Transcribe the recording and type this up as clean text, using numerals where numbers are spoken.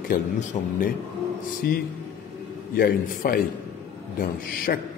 Lequel nous sommes nés, s'il y a une faille dans chaque